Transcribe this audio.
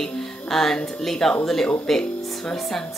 And leave out all the little bits for Santa.